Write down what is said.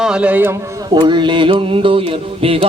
ആലയം ഉള്ളിലുണ്ടുയർ.